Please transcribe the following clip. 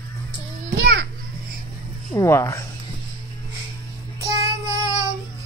Yeah. Wow. Cannon.